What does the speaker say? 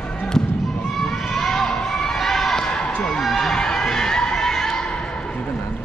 教育已经一个男的。